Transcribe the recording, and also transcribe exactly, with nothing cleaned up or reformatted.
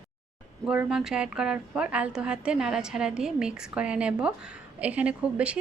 গরুর মাংস অ্যাড করার পর আলতো হাতে নাড়াছাড়া দিয়ে মিক্স করে নেব। এখানে খুব বেশি।